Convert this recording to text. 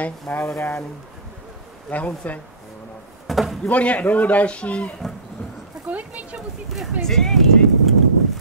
Málo rány. Lehonce. Výborně, dolů další. A kolik míčů musí trefit? Tři.